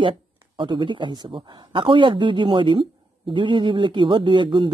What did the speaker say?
ইয়াত অট'মেটিক আহি যাব। আকৌ ইয়াক 2 দি মই দিম। 2 দি দিলে কি হ'ব? 2 1 গুণ।